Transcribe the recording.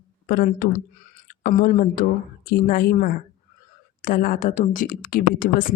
परंतु अमोल म्हणतो की नाही मा, त्याला आता तुमची इतकी भीती बसली.